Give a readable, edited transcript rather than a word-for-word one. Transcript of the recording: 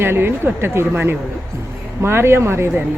എനിക്കൊറ്റ തീരുമാനമേ ഉള്ളൂ, മാറിയാൽ മാറിയത് തന്നെ.